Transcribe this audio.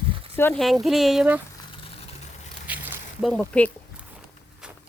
สวนแหงคลีอยู่ไหม เบิ่งบักพริก